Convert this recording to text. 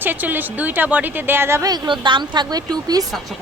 46 দুইটা বডিতে দেয়া যাবে। এগুলোর দাম থাকবে 2 পিস।